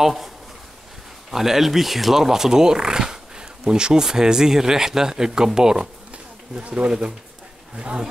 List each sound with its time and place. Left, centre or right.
0.0 s speech: centre
1.3 s speech: centre
5.8 s a sound: right
7.7 s speech: right